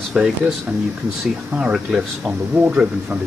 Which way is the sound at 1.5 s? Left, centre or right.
Centre.